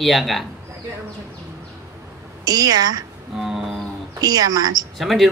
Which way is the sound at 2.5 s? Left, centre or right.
Right.